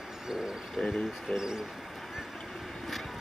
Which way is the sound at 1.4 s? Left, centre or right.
Right.